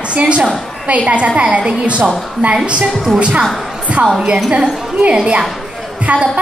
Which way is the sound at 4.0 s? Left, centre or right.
Right.